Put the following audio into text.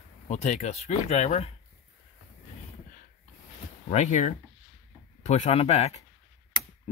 We'll take a screwdriver right here, push on the back.